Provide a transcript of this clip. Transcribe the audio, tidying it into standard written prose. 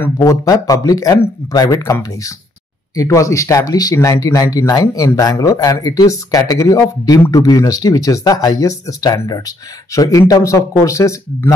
Both by public and private companies. It was established in 1999 in Bangalore and it is category of deemed to be university, which is the highest standards. So in terms of courses,